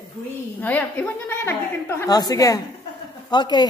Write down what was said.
Green. Ayan, iwan nyo na yan. Nagkikintuhan Oh, sige. Okay.